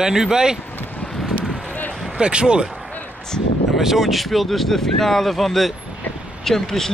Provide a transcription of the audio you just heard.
We zijn nu bij PEC Zwolle. En mijn zoontje speelt dus de finale van de Champions.